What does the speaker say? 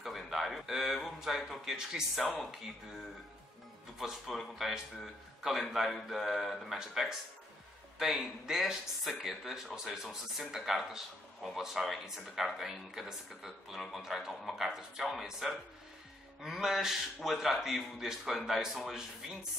Calendário. Vou mostrar então aqui a descrição aqui do que vocês podem encontrar neste calendário da Match Attax. Tem 10 saquetas, ou seja, são 60 cartas. Como vocês sabem, em 60 cartas, em cada saqueta poderão encontrar então uma carta especial, uma insert. Mas o atrativo deste calendário são as